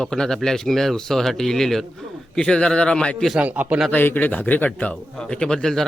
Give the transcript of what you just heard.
कोकणात आपल्या शिगम्या उत्सवासाठी इलेले आहोत. किशोर, जरा जरा माहिती सांग. आपण आता इकडे घागरे काढतो आहोत, याच्याबद्दल जरा.